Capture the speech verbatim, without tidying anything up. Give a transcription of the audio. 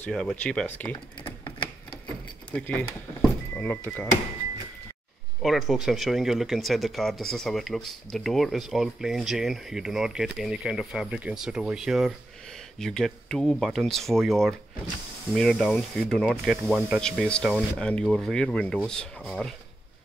You have a cheap ass key. Quickly unlock the car. Alright folks, I'm showing you a look inside the car. This is how it looks. The door is all plain Jane. You do not get any kind of fabric insert over here. You get two buttons for your mirror down. You do not get one touch base down, and your rear windows are